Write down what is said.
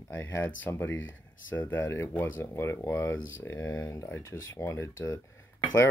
I had somebody said that it wasn't what it was, and I just wanted to clarify.